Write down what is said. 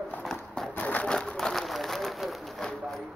Thank you for being here. Merry Christmas, everybody.